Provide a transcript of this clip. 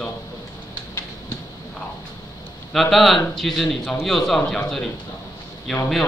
好，那当然，其实你从右上角这里有没有？